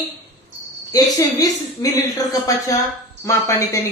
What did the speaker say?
120 millilitre कपाच्या मापाने त्यांनी.